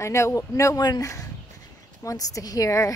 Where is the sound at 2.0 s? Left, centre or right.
Left.